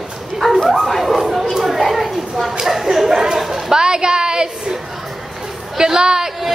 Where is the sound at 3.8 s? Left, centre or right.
Right.